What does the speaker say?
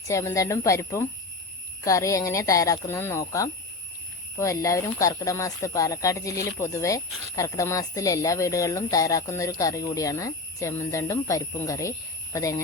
ചേമ്പന്തണ്ടും പരിപ്പും കറി എങ്ങനെ തയ്യാറാക്കുന്നതെന്ന് നോക്കാം. അപ്പോൾ എല്ലാവരും കർക്കിടക മാസത്തിൽ, പാലക്കാട് ജില്ലയിൽ പൊതുവെ കർക്കിടക മാസത്തിൽ എല്ലാ വീടുകളിലും തയ്യാറാക്കുന്ന ഒരു കറി കൂടിയാണ് ചേമ്പന്തണ്ടും പരിപ്പും കറി. അപ്പോൾ അതെങ്ങനെ